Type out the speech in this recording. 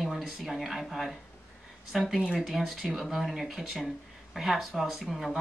Anyone to see on your iPod. Something you would dance to alone in your kitchen, perhaps while singing along.